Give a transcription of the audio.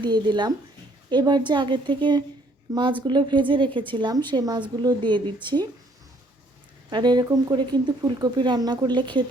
দিয়ে দিলাম। এবার যে আগের থেকে মাছগুলো ভেজে রেখেছিলাম সে মাছগুলো দিয়ে দিচ্ছি। আর এরকম করে কিন্তু ফুলকপি রান্না করলে খেতে